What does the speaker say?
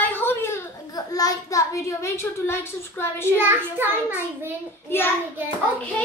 I hope you like that video. Make sure to like, subscribe, and share. Last time I win. Yeah. Again. Okay.